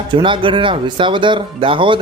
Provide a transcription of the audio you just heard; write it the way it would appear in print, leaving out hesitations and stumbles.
જૂનાગઢના વિસાવદર, દાહોદ.